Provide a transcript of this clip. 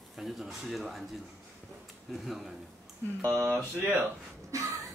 感觉整个世界都安静了，那种感觉。失业了。